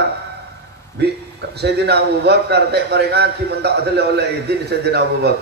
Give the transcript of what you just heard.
Bi' Sayyidina Abu Bakar ta' èparèngaghi mon ta' ollè idin Sayyidina Abu Bakar.